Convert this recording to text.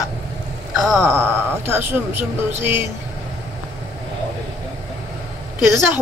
啊，睇下 zoom 唔 zoom 到先。其實真係好。